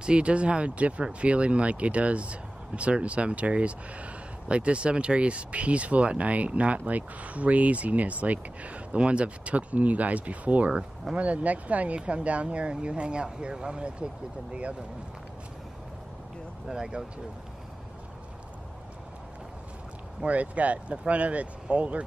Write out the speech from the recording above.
See, it doesn't have a different feeling like it does in certain cemeteries. Like, this cemetery is peaceful at night, not like craziness like the ones I've taken you guys before. Next time you come down here and you hang out here, I'm going to take you to the other one that I go to. Where it's got, the front of it's older.